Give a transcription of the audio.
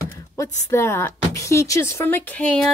What's that? Peaches from a can.